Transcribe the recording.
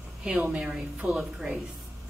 Hail Mary, full of grace,